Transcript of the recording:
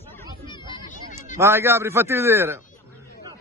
Vai Gabri, fatti vedere.